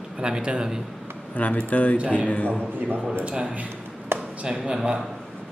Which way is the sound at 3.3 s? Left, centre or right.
Right.